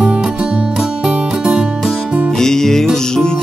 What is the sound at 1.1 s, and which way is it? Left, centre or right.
Music, right.